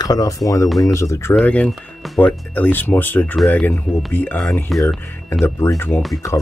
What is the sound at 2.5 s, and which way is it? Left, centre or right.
Speech, left.